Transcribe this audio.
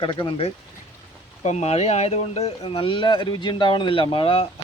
കിടക്കുന്നുണ്ട്. ഇപ്പം മഴ ആയതുകൊണ്ട് നല്ല രുചി ഉണ്ടാവണമെന്നില്ല. മഴ.